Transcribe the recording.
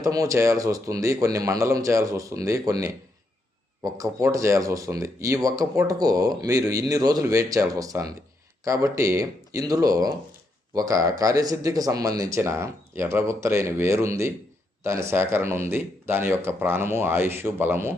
చేయాల్సి వస్తుంది, కొన్ని మండలం చేయాల్సి వస్తుంది, కొన్ని ఒక్క పూట చేయాల్సి వస్తుంది. ఈ ఒక్క పూటకు మీరు ఇన్ని రోజులు వెయిట్ చేయాల్సి వస్తుంది. కాబట్టి ఇందులో ఒక కార్యసిద్ధికి సంబంధించిన ఎర్ర ఉత్తరేణి వేరుంది, దాని సేకరణ ఉంది, దాని యొక్క ప్రాణము, ఆయుష్, బలము.